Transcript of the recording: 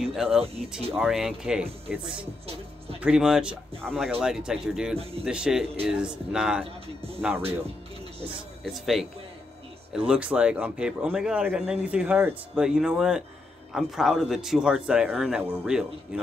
Ulletrank. It's pretty much, I'm like a lie detector, dude. This shit is not real. It's fake. It looks like on paper, oh my god, I got 93 hearts. But you know what? I'm proud of the 2 hearts that I earned that were real.